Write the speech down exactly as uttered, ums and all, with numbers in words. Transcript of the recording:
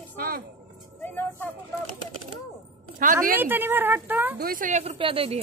हाँ हाँ दिए। अम्मी तनी भर हट तो। दो सौ एक रुपया दे दिए।